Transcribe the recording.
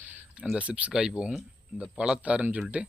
அந்த சிப்ஸ் காய் போகும். இந்த பழத்தாருன்னு சொல்லிட்டு.